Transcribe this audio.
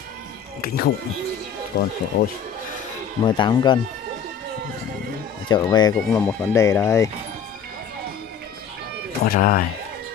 Kinh khủng. Còn ôi, 18 cân. Trở về cũng là một vấn đề đây. Ôi trời.